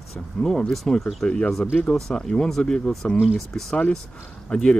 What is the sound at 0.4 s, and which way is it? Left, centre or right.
Speech, centre.